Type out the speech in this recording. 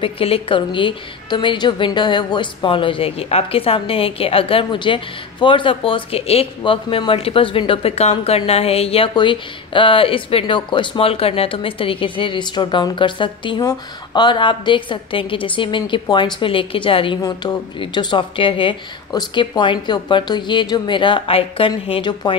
पे क्लिक करूँगी तो मेरी जो विंडो है वो स्मॉल हो जाएगी। आपके सामने है कि अगर मुझे फॉर सपोज़ कि एक वक्त में मल्टीपल्स विंडो पे काम करना है या कोई इस विंडो को स्मॉल करना है तो मैं इस तरीके से रिस्टोर डाउन कर सकती हूँ। और आप देख सकते हैं कि जैसे मैं इनके पॉइंट्स पे लेके जा रही हूँ तो जो सॉफ्टवेयर है उसके पॉइंट के ऊपर तो ये जो मेरा आइकन है जो पॉइंट।